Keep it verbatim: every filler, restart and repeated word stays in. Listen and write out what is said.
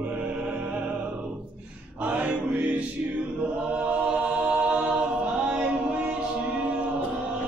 Health. I wish you love. I wish you love.